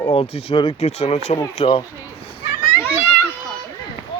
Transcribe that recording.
6 çeyrek geçene çabuk ya.